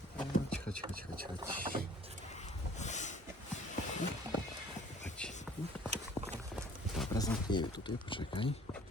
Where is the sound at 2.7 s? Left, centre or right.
Left.